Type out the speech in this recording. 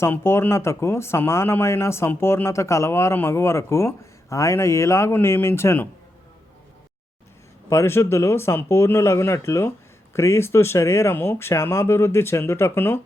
సంపూర్ణతకు సమానమైన సంపూర్ణత కలవారమగు వరకు ఆయన ఈలాగు నియమించెను. పరిశుద్ధులు సంపూర్ణులగునట్లు క్రీస్తు శరీరము క్షేమాభివృద్ధి చెందుటకును.